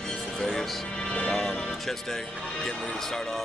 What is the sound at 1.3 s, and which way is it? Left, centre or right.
Music, left.